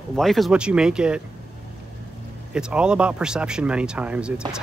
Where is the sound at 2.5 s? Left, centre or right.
Centre.